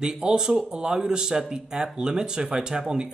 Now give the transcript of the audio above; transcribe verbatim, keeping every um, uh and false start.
They also allow you to set the app limit. So if I tap on the